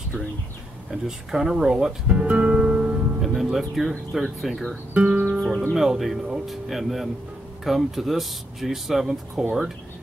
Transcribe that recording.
String and just kind of roll it, and then lift your third finger for the melody note, and then come to this G7th chord.